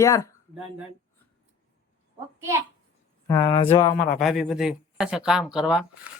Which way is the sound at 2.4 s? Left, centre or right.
Centre.